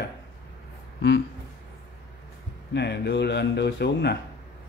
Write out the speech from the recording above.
Ừ. Cái này đưa lên đưa xuống nè.